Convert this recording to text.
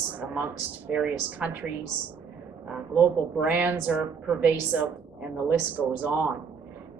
Amongst various countries. Global brands are pervasive, and the list goes on.